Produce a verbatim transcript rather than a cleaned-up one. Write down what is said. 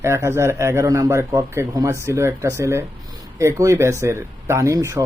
এক হাজার এগারো নাম্বার কক্ষে ঘুমাচ্ছিল একটা ছেলে। একই ব্যাচের তানিম সহ।